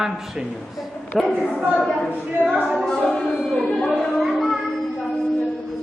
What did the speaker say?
Pan przyniósł.